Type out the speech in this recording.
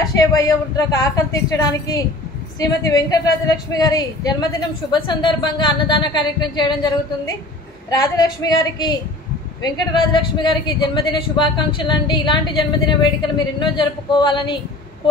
వయోవృద్ధులకు ఆకలి తీర్చడానికి శ్రీమతి వెంకటరాజలక్ష్మి గారి జన్మదినం శుభ సందర్భంగా అన్నదాన కార్యక్రమం చేయడం జరుగుతుంది. రాజలక్ష్మి గారికి, వెంకటరాజలక్ష్మి గారికి జన్మదిన శుభాకాంక్షలు అండి. ఇలాంటి జన్మదిన వేడుకలు మీరు ఎన్నో జరుపుకోవాలని.